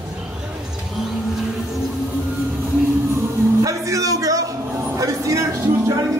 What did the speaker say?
Have you seen the little girl? Have you seen her? She was drowning in